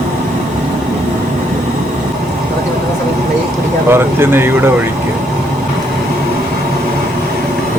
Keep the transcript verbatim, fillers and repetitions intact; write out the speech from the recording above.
കുറച്ച് വെട്ടുന്ന സമയത്ത് നെയ്യ് കുടിക്കാൻ. കുറച്ച് നെയ്യൂടെ ഒഴിക്കുക.